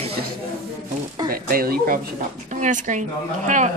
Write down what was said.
Just, oh, Bailey, you probably should not. I'm gonna scream.